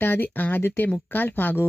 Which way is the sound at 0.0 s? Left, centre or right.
Left.